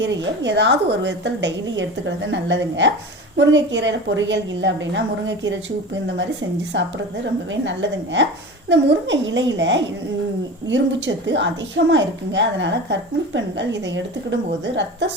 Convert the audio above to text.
கீரையை ஏதாவது ஒரு விதத்தில் டெய்லி எடுத்துக்கிறது நல்லதுங்க. முருங்கைக்கீரையில் பொரியல் இல்லை அப்படின்னா முருங்கைக்கீரை சூப்பு இந்த மாதிரி செஞ்சு சாப்பிட்றது ரொம்பவே நல்லதுங்க. இந்த முருங்கை இலையில் இரும்புச்சத்து அதிகமாக இருக்குங்க. அதனால் கர்ப்பிணி பெண்கள் இதை எடுத்துக்கிடும் போது ரத்த